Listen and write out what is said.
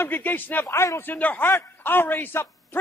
Congregation have idols in their heart. I'll raise up.